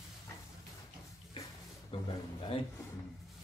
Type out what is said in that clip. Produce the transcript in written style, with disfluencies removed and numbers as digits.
농담입니다.